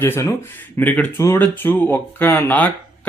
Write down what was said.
చేశాను. మీరు ఇక్కడ చూడొచ్చు, ఒక్క నా.